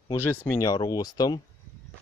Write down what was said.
Уже с меня ростом.